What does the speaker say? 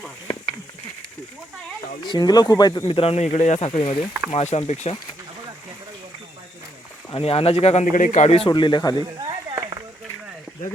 शिंगलं खूप आहेत मित्रांनो इकडे या साखळीमध्ये माशांपेक्षा. आणि अनाजी काकांनी तिकडे एक काडवी सोडलेली आहे खाली.